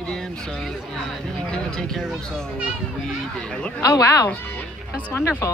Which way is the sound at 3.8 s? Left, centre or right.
Left.